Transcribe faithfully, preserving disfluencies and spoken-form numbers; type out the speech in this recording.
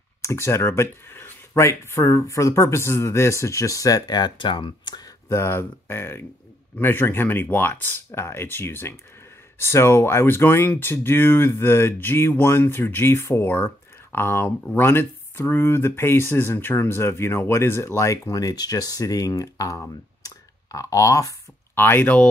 et cetera. But right, for, for the purposes of this, it's just set at um, the uh, measuring how many watts uh, it's using. So I was going to do the G one through G four, um, run it through the paces in terms of, you know, what is it like when it's just sitting um, off, idle,